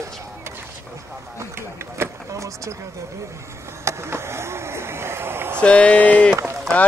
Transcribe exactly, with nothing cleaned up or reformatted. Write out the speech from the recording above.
I almost took out that baby. Say.